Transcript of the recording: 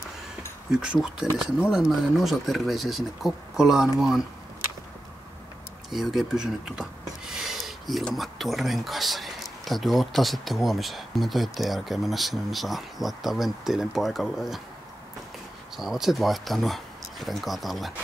Yksi suhteellisen olennainen osa, terveisiä sinne Kokkolaan vaan. Ei oikein pysynyt tuota ilmat tuolla renkaassa. Niin täytyy ottaa sitten huomiseen. Me töitten jälkeen mennä sinne, niin saa laittaa venttiilin paikalle ja saavat sitten vaihtaa nuo renkaat alle.